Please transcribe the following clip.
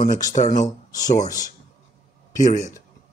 An external source, period.